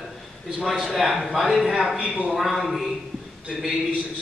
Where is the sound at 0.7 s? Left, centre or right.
Centre.